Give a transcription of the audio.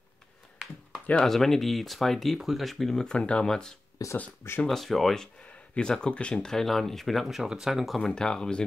Ja, also wenn ihr die 2D-Prügelspiele mögt von damals, ist das bestimmt was für euch. Wie gesagt, guckt euch den Trailer an. Ich bedanke mich für eure Zeit und Kommentare. Wir sehen